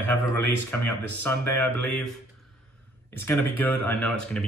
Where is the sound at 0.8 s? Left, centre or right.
Left.